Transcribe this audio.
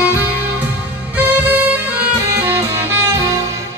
(no speech)